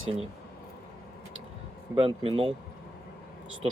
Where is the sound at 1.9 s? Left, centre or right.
Right.